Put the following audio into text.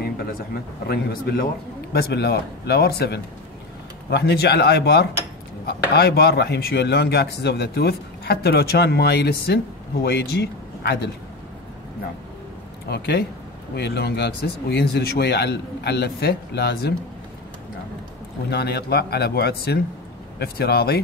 بلا زحمة، ال ring بس بال lower؟ بس بال lower، lower 7. راح نجي على ال I bar. I bar راح يمشي ويا ال long axis of the tooth، حتى لو كان مايل السن هو يجي عدل. Okay، ويا ال long axis وينزل شوية على اللثة لازم. وهنا يطلع على بعد سن افتراضي.